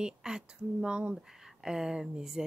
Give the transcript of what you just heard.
À tout le monde, mes